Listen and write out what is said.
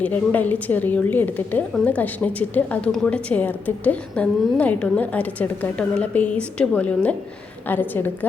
രണ്ടല്ലി ചെറിയുള്ളി എടുത്തിട്ട് ഒന്ന് കഷ്ണിച്ചിട്ട് അതും കൂടെ ചേർത്തിട്ട് നന്നായിട്ടൊന്ന് അരച്ചെടുക്കുക കേട്ടോ. നല്ല പേസ്റ്റ് പോലെ ഒന്ന് അരച്ചെടുക്കുക.